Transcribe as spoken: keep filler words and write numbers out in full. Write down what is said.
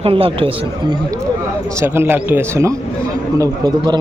Second lactation second lactation మనకు పొదుపరంగా.